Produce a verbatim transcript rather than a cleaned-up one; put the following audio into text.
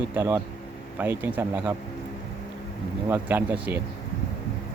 ตลอดไปจั่งซั้นล่ะครับ เรียกว่าการเกษตร